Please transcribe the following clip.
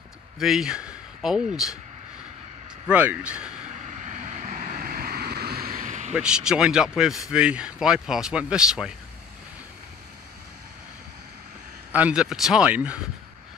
The old road, which joined up with the bypass, went this way. And at the time,